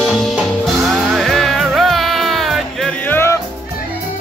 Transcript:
All right, giddy up.